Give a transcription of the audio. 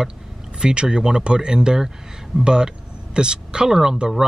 Feature you want to put in there, but this color on the right.